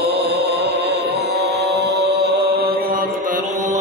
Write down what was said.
الله أكبر.